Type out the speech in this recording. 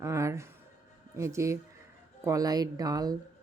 আর এই যে কলাইয়ের ডাল।